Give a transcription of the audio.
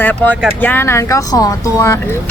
และปอยกับย่านั้นก็ขอตัว